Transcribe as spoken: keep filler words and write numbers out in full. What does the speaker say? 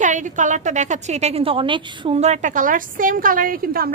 আর এই কালারটা দেখাচ্ছি, এটা কিন্তু অনেক সুন্দর একটা কালার, সেম কালারের কিন্তু আমরা।